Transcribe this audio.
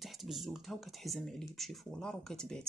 تحت بزولتها وكتحزم عليه بشي فولار وكتبات.